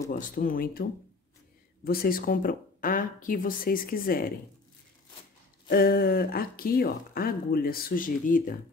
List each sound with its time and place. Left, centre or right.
0.1 s speech: left
1.9 s speech: left
5.7 s speech: left